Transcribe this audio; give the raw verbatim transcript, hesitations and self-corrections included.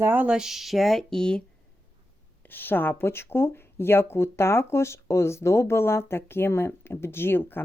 Ще і шапочку, яку також оздобила такими бджілками.